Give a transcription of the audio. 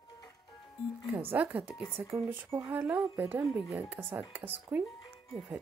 ከዛ ከጥቂት ሰከንዶች በኋላ በደንብ እያንቀሳቀስኩኝ።